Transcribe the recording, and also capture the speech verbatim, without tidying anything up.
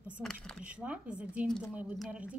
Посылочка пришла за день до моего дня рождения.